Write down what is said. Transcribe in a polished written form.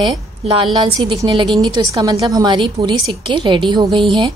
लाल लाल सी दिखने लगेंगी तो इसका मतलब हमारी पूरी सिक्के रेडी हो गई हैं।